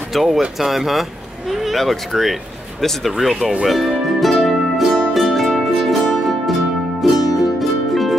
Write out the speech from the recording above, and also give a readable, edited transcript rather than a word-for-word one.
Dole Whip time, huh? Mm-hmm. That looks great. This is the real Dole Whip.